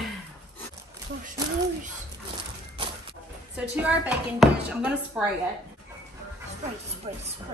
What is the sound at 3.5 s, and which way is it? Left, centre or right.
Speech, centre.